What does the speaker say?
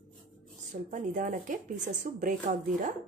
ಸ್ವಲ್ಪ ನಿಧಾನಕ್ಕೆ pieces break ಆಗದಿರ.